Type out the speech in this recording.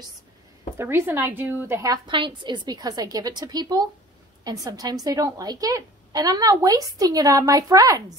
The reason I do the half pints is because I give it to people and sometimes they don't like it, and I'm not wasting it on my friends.